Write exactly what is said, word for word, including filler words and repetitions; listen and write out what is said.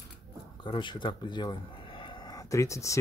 Короче, вот так вот сделаем. тридцать семь.